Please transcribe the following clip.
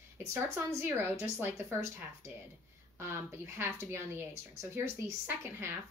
It starts on 0, just like the first half did, but you have to be on the A string. So here's the second half.